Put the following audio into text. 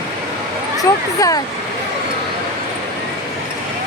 Çok güzel.